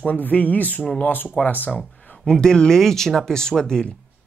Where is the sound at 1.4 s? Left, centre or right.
Left.